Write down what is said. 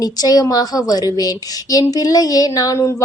நிச்சயமாக வருவேன். என் பிள்ளையே, நான் உன்